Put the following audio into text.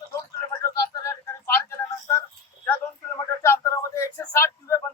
2 किलोमीटरचं अंतर या ठिकाणी पार केल्यानंतर या 2 किलोमीटरच्या अंतरामध्ये 160 दिवे बंद.